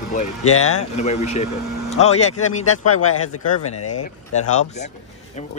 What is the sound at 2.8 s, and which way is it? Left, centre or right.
Speech, left.